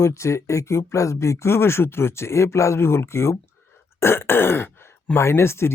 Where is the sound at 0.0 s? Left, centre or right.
Left.